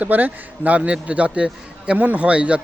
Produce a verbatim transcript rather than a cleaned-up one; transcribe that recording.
পারে, নারীর যাতে এমন হয় যাতে।